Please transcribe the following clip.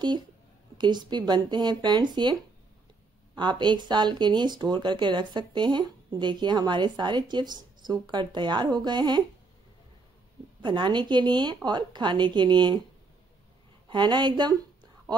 ही crispy बनते हैं friends ये। आप एक साल के लिए स्टोर करके रख सकते हैं। देखिए हमारे सारे चिप्स सूख कर तैयार हो गए हैं बनाने के लिए और खाने के लिए, है ना एकदम।